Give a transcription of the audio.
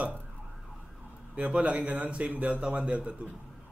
Di ba po, laging ganun, same delta 1, delta 2.